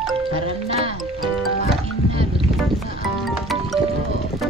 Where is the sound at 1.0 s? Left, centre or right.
Centre.